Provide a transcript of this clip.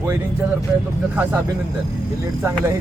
वहिनींच्या तर्फे तुमचं खास अभिनंदन. हे लीड चांगलं आहे.